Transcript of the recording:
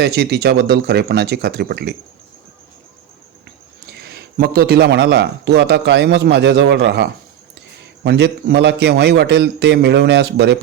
त्याची तिच्याबद्दल खरेपणाची खात्री पटली. मग तो तिला म्हणाला, तू आता कायमच माझ्याजवळ राहा, म्हणजे मला केव्हाही वाटेल ते मिळवण्यास बरे.